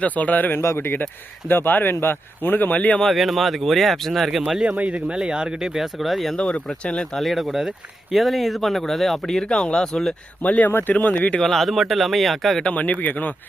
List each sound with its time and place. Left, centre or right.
0.0 s speech: left
0.6 s speech: left
3.0 s speech: centre
4.8 s speech: right; by 6.3 s centre
6.3 s speech: left
7.2 s speech: centre
10.4 s speech: left
10.7 s speech: left
11.3 s speech: centre
12.7 s speech: left